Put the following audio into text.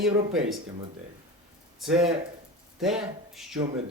Європейська модель. Це те, що ми.